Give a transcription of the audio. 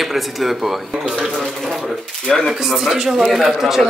Pre citlivé povahy. Ako sa cítiš ohľadom tohto?